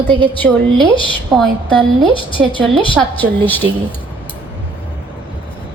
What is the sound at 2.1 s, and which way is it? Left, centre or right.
Speech, centre.